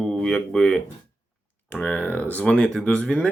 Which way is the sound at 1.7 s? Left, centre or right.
Left.